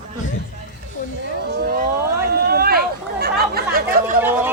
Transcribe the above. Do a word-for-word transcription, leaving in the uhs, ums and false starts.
โอ้ยมือเข้ามือเข้ามือหลานจะ